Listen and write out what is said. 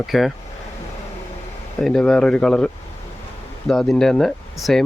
Okay, അതിന്റെ വേറൊരു colour ഇതാ, അതിന്റെ തന്നെ സെയിം.